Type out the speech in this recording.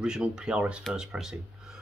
Original PRS first pressing.